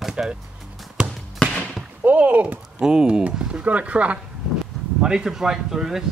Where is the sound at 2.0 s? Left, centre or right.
Right.